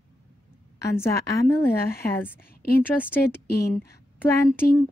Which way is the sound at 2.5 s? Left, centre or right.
Left.